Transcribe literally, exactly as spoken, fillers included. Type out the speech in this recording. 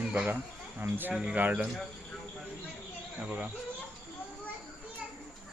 बघा आमची गार्डन हे बघा.